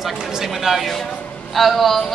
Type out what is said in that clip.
I can't sing without you. Oh, well.